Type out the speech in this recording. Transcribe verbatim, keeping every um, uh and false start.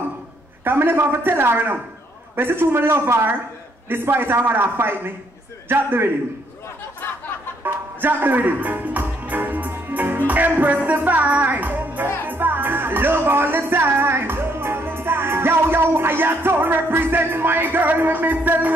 Cause I never have to tell her, you know. But it's true, I love her, despite her mother fight me. Drop the rhythm. Drop the rhythm. Empress Divine. Love all the time. Yo, yo, I don't represent my girl with me tell.